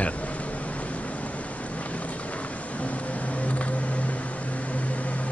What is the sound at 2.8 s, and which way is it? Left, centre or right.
Vehicle, left.